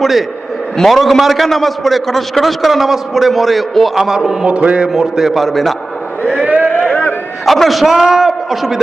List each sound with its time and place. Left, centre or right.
0.0 s a man's voice: centre
4.4 s speech: right
4.9 s a man's voice: centre
6.4 s a sound: right
7.4 s a man's voice: centre